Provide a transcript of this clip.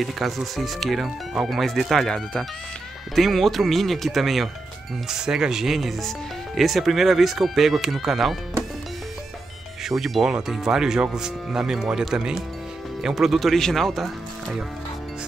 Caso vocês queiram algo mais detalhado, tá? Tem um outro mini aqui também, ó. Um Sega Genesis. Esse é a primeira vez que eu pego aqui no canal. Show de bola, ó. Tem vários jogos na memória também. É um produto original, tá? Aí, ó.